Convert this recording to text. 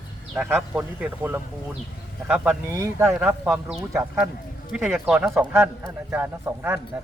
นะครับ คนที่เป็นคนลำพูนนะครับ วันนี้ได้รับความรู้จากท่านวิทยากรทั้งสองท่าน ท่านอาจารย์ทั้งสองท่านนะ